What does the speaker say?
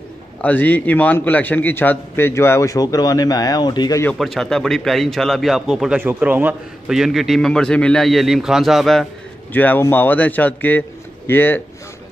अजीम ईमान collection की छत पे जो है वो शो करवाने में आया हूँ, ठीक है। ये ऊपर छत है बड़ी प्यारी, इंशाल्लाह अभी आपको ऊपर का शो करवाऊँगा। तो ये उनकी टीम मेंबर से मिलना है। ये अलीम खान साहब है जो है वो मावद हैं छत के। ये।